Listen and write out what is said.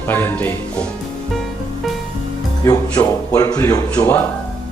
마련되어 있고 욕조, 월풀 욕조와